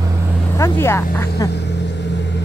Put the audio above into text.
강주야.